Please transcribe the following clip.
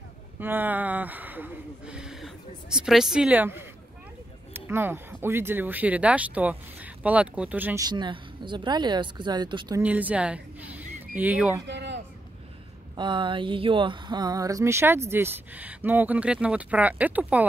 Спросили, ну, увидели в эфире, да, что палатку вот у женщины забрали, сказали то, что нельзя ее размещать здесь. Но конкретно вот про эту палатку.